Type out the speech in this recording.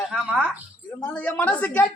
ஆமா. இருந்தாலும் என் மனசு கேட்டு.